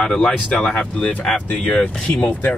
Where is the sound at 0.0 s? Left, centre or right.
Centre.